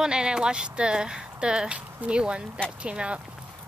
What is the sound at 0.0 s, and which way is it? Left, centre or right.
Speech, centre.